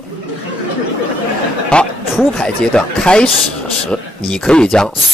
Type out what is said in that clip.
好，出牌阶段开始时，你可以将。